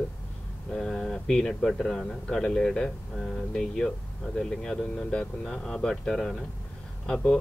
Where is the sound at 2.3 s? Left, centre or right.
Centre.